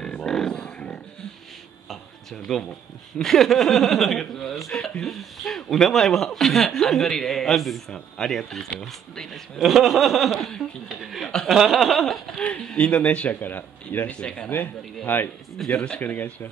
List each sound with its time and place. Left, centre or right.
0.0 s livestock: centre
3.2 s speech: centre
12.4 s speech: centre
14.1 s speech: centre
15.5 s speech: centre